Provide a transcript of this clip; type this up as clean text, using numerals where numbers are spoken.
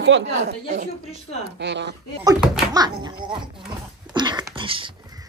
Ребята, я что пришла? Ой, Маня. Ах ты ж.